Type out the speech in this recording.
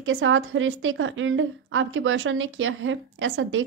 के साथ रिश्ते का एंड आपके पर्सन ने किया है, ऐसा देख।